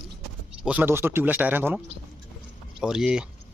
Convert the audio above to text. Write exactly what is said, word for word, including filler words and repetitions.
उसमें दोस्तों tubeless tyre हैं दोनों, और ये।